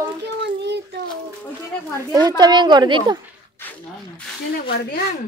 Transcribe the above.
Qué bonito. Hoy tiene guardián. Ese está bien gordito. Tiene guardián.